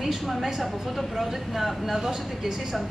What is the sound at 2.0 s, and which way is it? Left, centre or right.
Speech, centre.